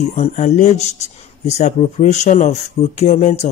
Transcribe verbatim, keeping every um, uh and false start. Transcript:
On alleged misappropriation of procurement.